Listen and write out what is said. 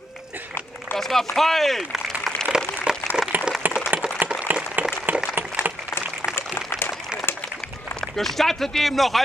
Das war fein! Gestattet ihm noch ein